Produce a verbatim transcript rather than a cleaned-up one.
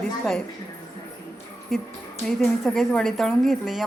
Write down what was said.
दिसत आहेत. इथे मी सगळेच वडे तळून घेतले. या.